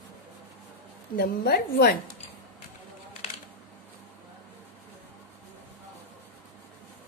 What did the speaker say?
Number 1.